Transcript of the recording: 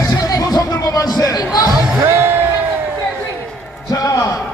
두 손 들고 만세. 자.